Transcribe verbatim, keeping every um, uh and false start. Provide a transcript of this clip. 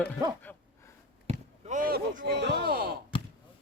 자, 좋아.